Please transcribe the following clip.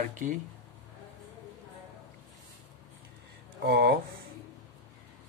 Of.